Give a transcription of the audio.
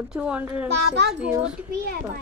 206 views.